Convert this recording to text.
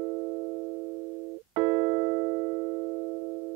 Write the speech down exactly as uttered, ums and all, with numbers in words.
(no speech)